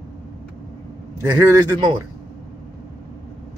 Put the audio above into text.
And here it is this morning.